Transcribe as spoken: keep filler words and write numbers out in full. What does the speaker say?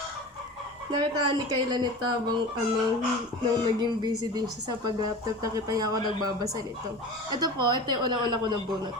Nakita ni Kayla nito habang ano, nung naging busy din siya sa pag-laptop, nakita niya ako nagbabasa nito. Ito po, ito yung unang-una ko na bunot.